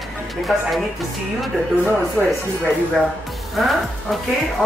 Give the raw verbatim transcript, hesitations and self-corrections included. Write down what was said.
Because I need to see you, the donor also has healed very well. Huh? Okay.